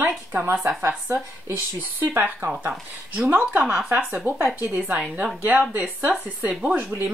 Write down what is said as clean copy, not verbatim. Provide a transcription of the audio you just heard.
Qui commencent à faire ça et je suis super contente. Je vous montre comment faire ce beau papier design-là. Regardez ça, c'est beau. Je vous l'ai